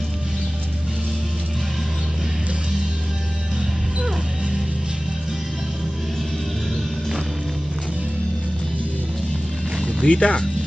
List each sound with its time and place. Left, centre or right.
10.0 s speech: left